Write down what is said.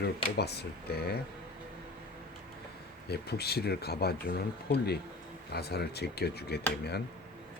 꼽았을 때 북실을 감아주는 폴리 나사를 제껴주게 되면.